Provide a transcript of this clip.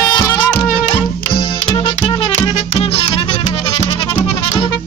(no speech)